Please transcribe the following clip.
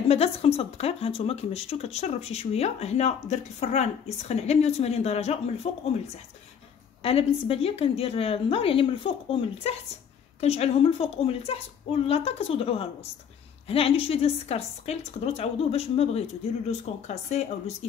ما دازت 5 دقائق، هانتوما كما شفتوا كتشرب شي شوية. هنا درت الفران يسخن على 180 درجه من الفوق ومن التحت. أنا بالنسبة ليا كندير النار يعني من الفوق ومن التحت، كنشعلهم من الفوق ومن التحت، واللاطه كتوضعوها الوسط. هنا عندي شوية ديال السكر الثقيل، تقدروا تعوضوه باش ما بغيتو، ديروا لوز concassé أو لوز.